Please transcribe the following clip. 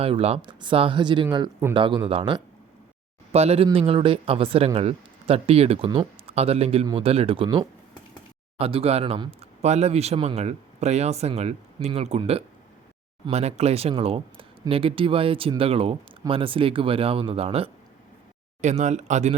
സാഹചര്യങ്ങൾ ഉണ്ടാകുന്നതാണ്. പലരും നിങ്ങളുടെ അവസരങ്ങൾ തട്ടിയെടുക്കുന്നു, അതല്ലെങ്കിൽ മുതലെടുക്കുന്നു. അതുകാരണം പല വിഷമങ്ങൾ, പ്രയാസങ്ങൾ നിങ്ങൾക്കുണ്ട്. മനക്ലേശങ്ങളോ നെഗറ്റീവായ ചിന്തകളോ മനസ്സിലേക്ക് വരാവുന്നതാണ്. എന്നാൽ അതിന്.